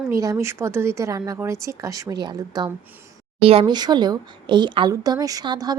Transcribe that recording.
নিরামিষ পদ্ধতিতে রান্না করেছি কাশ্মীরি আলুর দম। নিরামিষ হলেও এই আলুর দমের স্বাদ হবে।